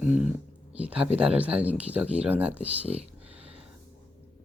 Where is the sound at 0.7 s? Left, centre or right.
Centre.